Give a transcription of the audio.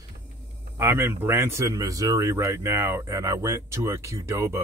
I'm in Branson, Missouri right now, and I went to a Qdoba.